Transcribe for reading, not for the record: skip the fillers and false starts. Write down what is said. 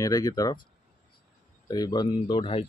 मेरे की तरफ करीबन 2-2.5।